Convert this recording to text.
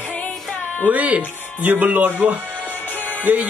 อุ้ยยืนบนรถวะ